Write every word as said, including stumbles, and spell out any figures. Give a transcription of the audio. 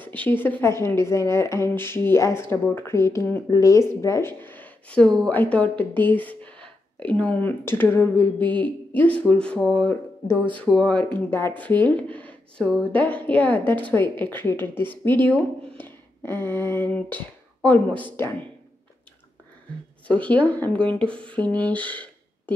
She's a fashion designer and she asked about creating lace brush. So I thought this you know tutorial will be useful for those who are in that field. So that yeah that's why I created this video, and almost done. So here I'm going to finish.